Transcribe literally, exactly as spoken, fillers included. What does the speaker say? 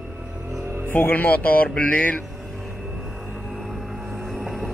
فوق الموتور بالليل.